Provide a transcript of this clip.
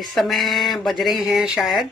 इस समय बज रहे हैं शायद।